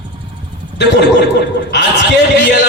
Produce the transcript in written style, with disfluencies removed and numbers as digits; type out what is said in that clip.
দেখুন, আজকে।